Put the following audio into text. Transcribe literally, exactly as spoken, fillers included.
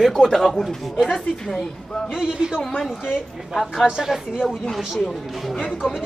Ekotaka kutu te. Eza site na ye. Yo yebi ntango Manike acrachaka siri ya Willi Moshero, yebi combien.